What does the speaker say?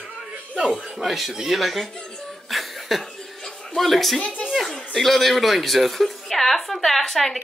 Nou, wij zitten hier lekker. Mooi, Luxie. Ik laat even de hondjes uit, goed? Ja, vandaag zijn de